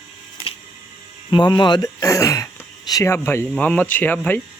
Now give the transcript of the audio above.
মোহাম্মদ শিহাব ভাই, মোহাম্মদ শিহাব ভাই।